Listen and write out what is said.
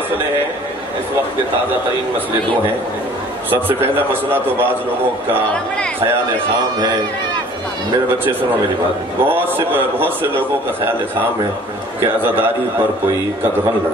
मसले हैं इस वक्त के ताज़ा तरीन मसले दो हैं। सबसे पहला मसला तो बाज़ लोगों का ख्याल खाम है, मेरे बच्चे सुनो मेरी बात, बहुत से लोगों का ख्याल खाम है कि अज़ादारी पर कोई कदगन।